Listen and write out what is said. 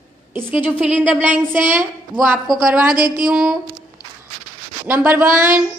इसके जो fill in the blanks हैं वो आपको करवा देती हूँ। नंबर 1।